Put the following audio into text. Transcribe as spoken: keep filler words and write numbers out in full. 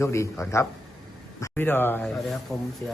ชคดีก่อนครับ พี่ดอย สวัสดีครับผมเสีย